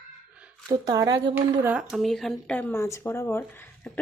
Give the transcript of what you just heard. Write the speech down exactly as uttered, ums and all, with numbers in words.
তো তার আগে বন্ধুরা, আমি এখানটায় মাঝ বরাবর একটা